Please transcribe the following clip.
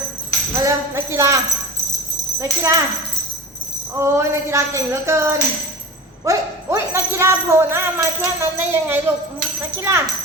มาเร็วนักกีฬา นักกีฬา โอ้ยนักกีฬาเก่งเหลือเกิน อุ้ยอุ้ยนักกีฬาโผล่หน้ามาแค่นั้นได้ยังไงลูกนักกีฬา